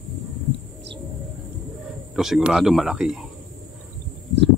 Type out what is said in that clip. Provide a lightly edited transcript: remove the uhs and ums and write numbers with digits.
Ito sigurado malaki.